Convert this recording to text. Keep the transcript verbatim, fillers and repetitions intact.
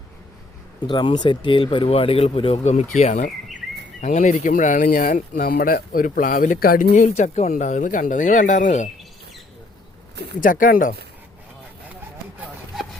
Drum set ചെയ്യൽ പരിപാടികൾ പുരോഗമിക്കുകയാണ്. അങ്ങനെ ഇരിക്കുമ്പോഴാണ് ഞാൻ നമ്മുടെ ഒരു പ്ലാവിൽ കടിഞ്ഞൂൽ ചക്ക ഉണ്ടാകുന്നത് കണ്ടത്. നിങ്ങൾ കണ്ടായിരുന്നത്? ചക്ക കണ്ടോ?